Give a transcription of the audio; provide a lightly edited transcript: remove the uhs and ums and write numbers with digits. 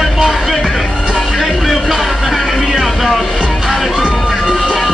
Mark Victor. Thanks, Leo Carter, for having me out, dog. Holla at your boy.